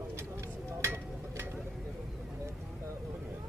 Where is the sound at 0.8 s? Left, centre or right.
Right.